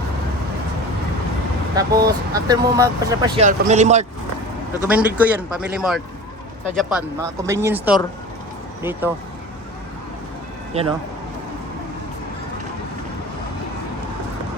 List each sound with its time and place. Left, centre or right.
1.7 s speech: centre
4.9 s speech: centre
10.7 s speech: centre